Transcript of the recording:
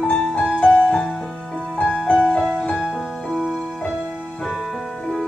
(no speech)